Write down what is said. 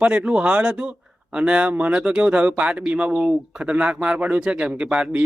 પણ એટલું હાર્ડ હતું. અને મને તો કેવું થયું, પાર્ટ બીમાં બહુ ખતરનાક માર પડ્યું છે, કેમ કે પાર્ટ બી.